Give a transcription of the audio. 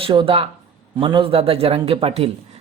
योद्धा मनोजदादा जरांगे पाटील.